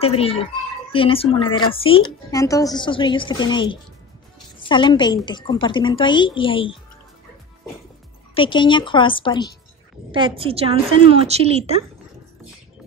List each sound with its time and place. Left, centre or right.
0.0 s a woman's voice: centre
8.4 s a woman's voice: centre
10.1 s a woman's voice: centre